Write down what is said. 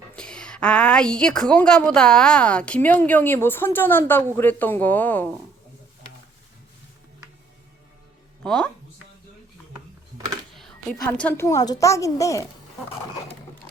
아, 이게 그건가 보다. 김연경이 뭐 선전한다고 그랬던 거. 어? 이 반찬통 아주 딱인데.